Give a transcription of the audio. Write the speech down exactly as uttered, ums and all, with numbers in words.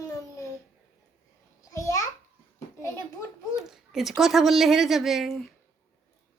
ভাইয়া, এটা বুট বুট। কিছু কথা বললে হেরে যাবে।